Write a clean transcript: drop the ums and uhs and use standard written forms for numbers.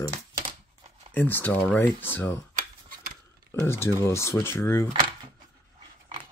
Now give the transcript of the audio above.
Install right, so let's do a little switcheroo.